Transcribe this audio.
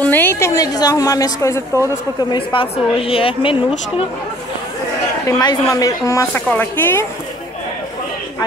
Nem terminei de desarrumar minhas coisas todas, porque o meu espaço hoje é minúsculo. Tem mais uma sacola aqui.